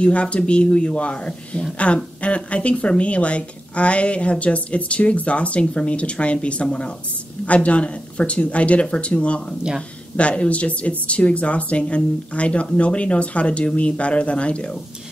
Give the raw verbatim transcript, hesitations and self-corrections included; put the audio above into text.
You have to be who you are. Yeah. Um, and I think for me, like I have just, it's too exhausting for me to try and be someone else. I've done it for too, I did it for too long. Yeah. That it was just, it's too exhausting, and I don't, nobody knows how to do me better than I do.